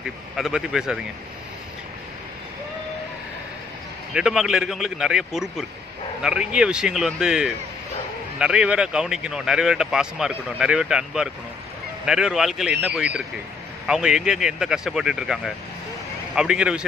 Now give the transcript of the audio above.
அதை பற்றி பேசாதீங்க. நெட் மார்க்கெட்டில் இருக்கவங்களுக்கு நிறைய பொறுப்பு இருக்குது. நிறைய விஷயங்கள் வந்து நிறைய பேரை கவனிக்கணும், நிறைய பேர்கிட்ட பாசமாக இருக்கணும், நிறைய பேர்கிட்ட அன்பாக இருக்கணும், நிறைய பேர் வாழ்க்கையில் என்ன போயிட்டுருக்கு, அவங்க எங்கெங்கே எந்த கஷ்டப்பட்டுட்டு இருக்காங்க அப்படிங்கிற விஷயத்தை.